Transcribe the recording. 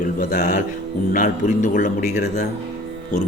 சொல்வதால் உன்னால் புரிந்து கொள்ள முடிகிறதா? ஒரு